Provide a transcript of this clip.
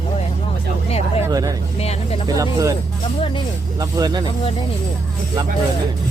แม่ก็ ลำเพลินนั่นนี่ แม่นั่นเป็น เป็นลำเพลิน ลำเพลินได้นี่ ลำเพลินนั่นนี่ ลำเพลินได้นี่ลูก ลำเพลินนั่นนี่